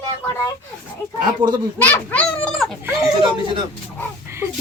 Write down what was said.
হ্যাঁ, পড়ে যাবি। নিচে নাম, নিচে নাম।